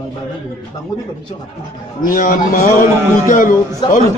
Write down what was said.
Bango nde babimisi na poche. Nyama olukutelo.